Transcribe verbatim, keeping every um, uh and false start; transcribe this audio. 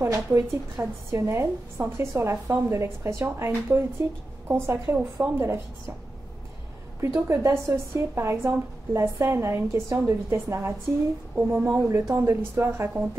La poétique traditionnelle, centrée sur la forme de l'expression, à une poétique consacrée aux formes de la fiction. Plutôt que d'associer, par exemple, la scène à une question de vitesse narrative, au moment où le temps de l'histoire racontée